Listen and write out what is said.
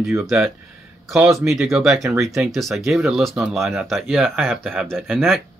You of that caused me to go back and rethink this. I gave it a listen online and I thought, yeah, I have to have that. And that